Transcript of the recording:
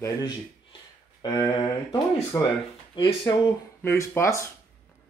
Da LG. Então é isso, galera. Esse é o meu espaço.